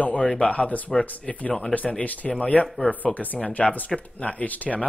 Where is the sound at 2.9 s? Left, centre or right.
Left.